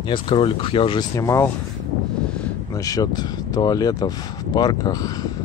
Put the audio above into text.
Несколько роликов я уже снимал насчет туалетов в парках.